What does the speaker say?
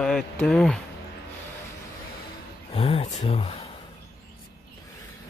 Right there. Alright, so.